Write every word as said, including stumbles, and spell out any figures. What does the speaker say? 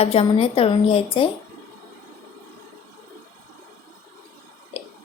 गुलाबजामुन हे तळून घ्यायचे.